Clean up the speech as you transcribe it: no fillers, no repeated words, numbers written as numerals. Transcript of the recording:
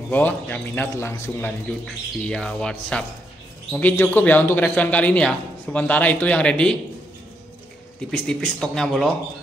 Monggo yang minat langsung lanjut via WhatsApp. Mungkin cukup ya untuk reviewan kali ini ya. Sementara itu yang ready, tipis-tipis stoknya bolo.